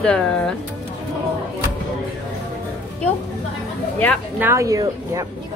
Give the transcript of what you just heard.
The Yo. Yep, now you, yep.